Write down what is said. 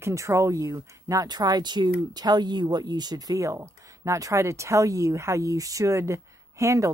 Control you, not try to tell you what you should feel, not try to tell you how you should handle.